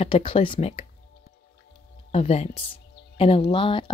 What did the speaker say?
Cataclysmic events. And a lot